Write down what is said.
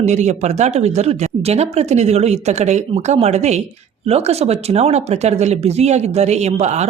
ನೀರಿಗೆ ಪರದಾಟವಿದ್ದರೂ ಜನಪ್ರತಿನಿಧಿಗಳು ಇತ್ತ ಕಡೆ ಮುಖ ಮಾಡದೆ ಲೋಕಸಭಾ ಚುನಾವಣಾ ಪ್ರಚಾರದಲ್ಲಿ ಬ್ಯುಸಿಯಾಗಿದ್ದಾರೆ ಎಂಬ.